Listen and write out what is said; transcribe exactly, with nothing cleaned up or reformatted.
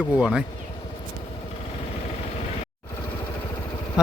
പോവാണേ.